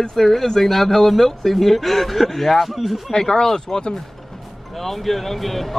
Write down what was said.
There is. They can have hella milks in here. Yeah. Hey, Carlos, want some? No, I'm good. I'm good.